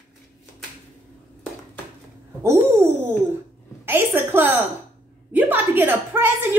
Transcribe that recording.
Ooh, Ace of Club. You about to get a present.